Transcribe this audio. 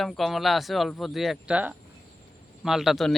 কমলা আছে অল্প দুই একটা, মালটা তো নেই।